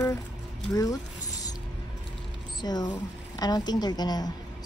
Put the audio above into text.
Roots. So I don't think they're gonna